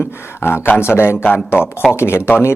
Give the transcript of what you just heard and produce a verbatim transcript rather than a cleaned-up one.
การแสดงการตอบข้อคิดเห็นตอนนี้